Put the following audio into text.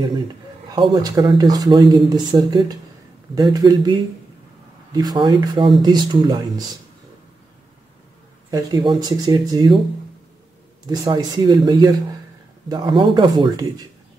How much current is flowing in this circuit, that will be defined from these two lines. LT1680, this IC will measure the amount of voltage.